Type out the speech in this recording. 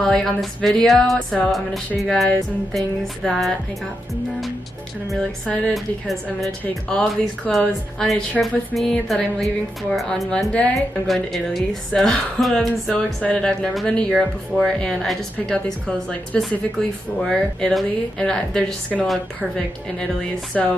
On this video, so I'm gonna show you guys some things that I got from them, and I'm really excited because I'm gonna take all of these clothes on a trip with me that I'm leaving for on Monday. I'm going to Italy, so I'm so excited. I've never been to Europe before, and I just picked out these clothes like specifically for Italy, and they're just gonna look perfect in Italy. So